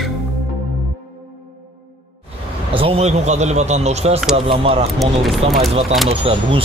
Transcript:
Assalomu alaykum, qadrli vatandoshlar, sizlar bilan men Rahmonov Rustam. Aziz vatandoshlar, bugun.